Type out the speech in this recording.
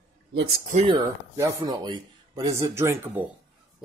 Looks clear, definitely, but is it drinkable?